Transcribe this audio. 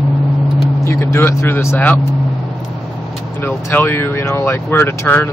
You can do it through this app, and it'll tell you, you know, like where to turn.